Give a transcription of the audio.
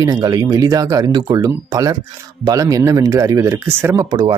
பலவீனங்களையும் எளிதாக அறிந்து கொள்ளும் பலர் பலம் என்னவென்று அறிவதற்கு சிரமப்படுவார்.